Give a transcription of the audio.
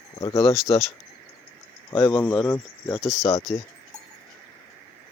Arkadaşlar, hayvanların yatış saati.